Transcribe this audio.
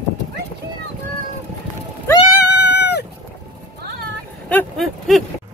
We can't move. Bye.